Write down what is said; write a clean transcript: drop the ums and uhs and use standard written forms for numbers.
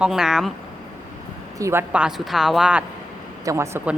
ห้องน้ำ ที่วัดป่าสุทาวาส จังหวัดสกล